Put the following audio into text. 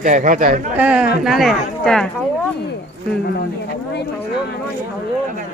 เข้าใจ เออนั่นแหละจ้ะ อืม